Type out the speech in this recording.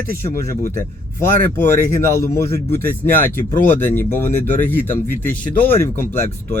Що може бути? Фари по оригіналу можуть бути зняті, продані, бо вони дорогі, там 2000 доларів комплект стоїть.